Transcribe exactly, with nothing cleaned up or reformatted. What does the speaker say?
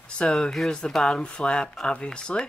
So here's the bottom flap, obviously.